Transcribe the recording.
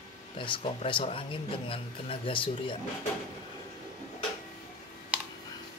Tes kompresor angin dengan tenaga surya.